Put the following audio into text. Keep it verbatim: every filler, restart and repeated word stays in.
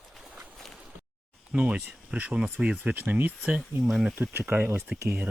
Ну ось, прийшов на своє звичне місце, і мене тут чекає ось такий гриб.